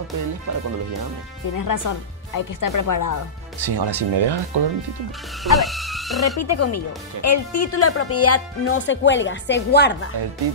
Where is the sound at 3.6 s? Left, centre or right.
Right.